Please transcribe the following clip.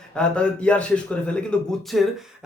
তাদের ইয়ার শেষ করে ফেলে, কিন্তু গুচ্ছের